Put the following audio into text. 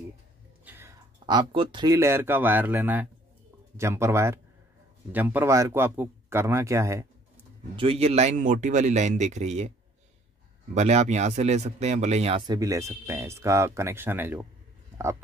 आपको 3 लेयर का वायर लेना है, jumper wire. Jumper wire को आपको करना क्या है, जो ये लाइन मोटी वाली लाइन दिख रही है, भले आप यहाँ से ले सकते हैं, भले यहाँ से भी ले सकते हैं, इसका कनेक्शन है जो आपको।